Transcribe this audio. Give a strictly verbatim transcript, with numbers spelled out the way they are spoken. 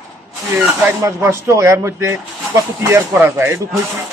চার মাস বয়স তো এর মধ্যে কত কি আর করা যায়, এটুকু হয়েছে।